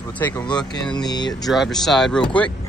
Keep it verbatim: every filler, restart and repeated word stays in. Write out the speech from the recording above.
We'll take a look in the driver's side real quick.